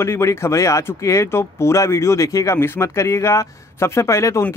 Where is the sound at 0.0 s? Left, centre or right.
Left.